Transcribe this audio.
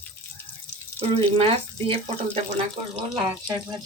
রুই মাছ দিয়ে পটল দিয়ে বোনা করবো, লাল শাক ভাজি।